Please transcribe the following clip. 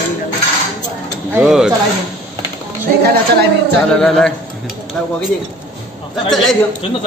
哎，再来一瓶，谁开的？再来一瓶，来来来来，来我给你，再来一瓶，真的。